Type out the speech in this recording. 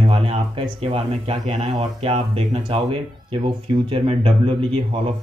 वाले हैं। आपका इसके बारे में क्या कहना है और क्या आप देखना चाहोगे कि वो फ्यूचर में WWE की हॉल ऑफ